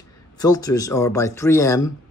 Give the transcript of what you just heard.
Filters are by 3M.